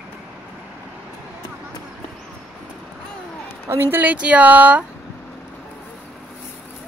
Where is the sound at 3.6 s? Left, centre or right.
Right.